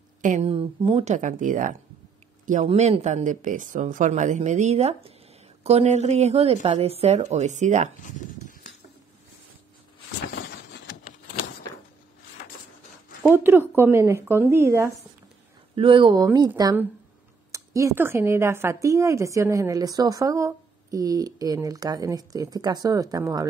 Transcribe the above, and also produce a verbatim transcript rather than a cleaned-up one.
En mucha cantidad y aumentan de peso en forma desmedida con el riesgo de padecer obesidad. Otros comen escondidas, luego vomitan y esto genera fatiga y lesiones en el esófago y en, el, en este, este caso estamos hablando